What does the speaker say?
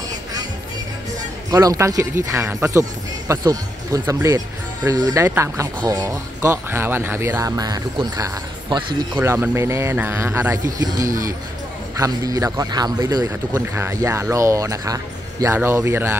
ก็ลองตั้งจิตอธิษฐานประสบผลสำเร็จ หรือได้ตามคำขอก็หาวันหาเวลามาทุกคนค่ะ เพราะชีวิตคนเรามันไม่แน่นะ อะไรที่คิดดี ทำดีแล้วก็ทำไว้เลยค่ะทุกคนค่ะ อย่ารอนะคะ อย่ารอเวลา